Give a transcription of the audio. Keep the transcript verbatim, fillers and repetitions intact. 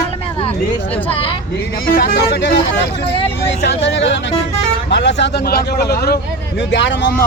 ఈ సంత ఒకటే కదా తెలుసు నీకు. ఈ సంతనే కదా నాకు. మళ్ళా సంత నువ్వు అనుకున్నావా? నువ్వు బేరం అమ్మ.